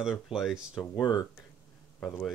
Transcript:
Another place to work. By the way,